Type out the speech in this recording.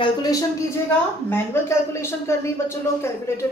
Calculation कीजिएगा, manual calculation करनी बच्चों लोग, कैलकुलेटर।